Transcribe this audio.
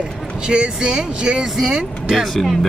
ရေစင် ရေစင် ဒမ်။